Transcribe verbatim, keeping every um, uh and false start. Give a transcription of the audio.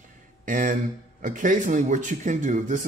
And occasionally what you can do, if this